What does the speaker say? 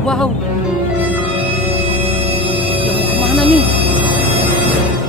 Wow. Dia mau kemana nih?